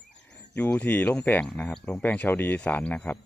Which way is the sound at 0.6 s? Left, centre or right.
Centre.